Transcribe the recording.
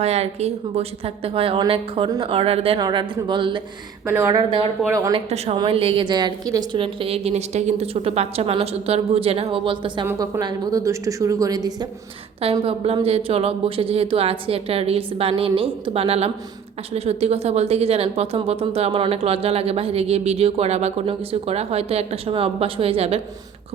হয় আর কি, বসে থাকতে হয় অনেকক্ষণ। অর্ডার দেন অর্ডার দেন বললে মানে অর্ডার দেওয়ার পরে অনেকটা সময় লেগে যায় আর কি। রেস্টুরেন্টের এই জিনিসটা কিন্তু ছোটো বাচ্চা মানুষ তো আর বুঝে না, ও বলতেছে আমি কখন আসবো, তো দুষ্টু শুরু করে দিছে। তাই আমি ভাবলাম যে চলো বসে যেহেতু আছি একটা রিলস বানিয়ে নিই, তো বানালাম। আসলে সত্যি কথা বলতে কি জানেন, প্রথম প্রথম তো আমার অনেক লজ্জা লাগে বাইরে গিয়ে ভিডিও করা বা কোনো কিছু করা, হয়তো একটা সময় অভ্যাস হয়ে যাবে। খুব।